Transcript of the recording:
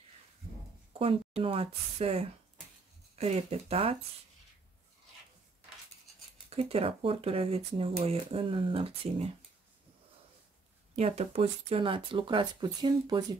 Continuați să repetați câte raporturi aveți nevoie în înălțime. Iată, poziționați, lucrați puțin, poziționați.